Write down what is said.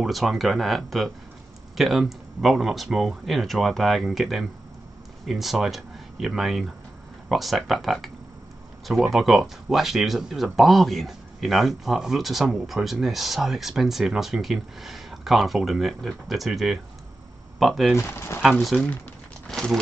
All the time going out, but get them, roll them up small in a dry bag and get them inside your main rucksack backpack. So what have I got? Well, actually, it was a bargain, you know. I've looked at some waterproofs and they're so expensive, and I was thinking, I can't afford them, they're too dear. But then Amazon, with all